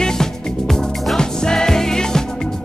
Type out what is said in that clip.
Don't say it.